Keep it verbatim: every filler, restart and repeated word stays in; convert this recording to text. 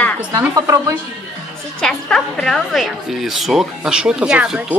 Вкусно. Ну попробуй. Сейчас попробуем. И сок. А что это за цветок?